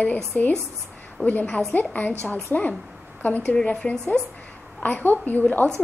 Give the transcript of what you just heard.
The essayists William Hazlitt and Charles Lamb. Coming to the references, I hope you will also